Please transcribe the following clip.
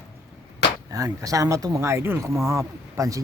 Yan, kasama to mga idol kung mapapansin.